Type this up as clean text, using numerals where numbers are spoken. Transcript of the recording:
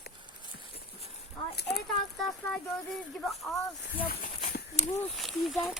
Ay, evet arkadaşlar, gördüğünüz gibi az yap. Bu güzel.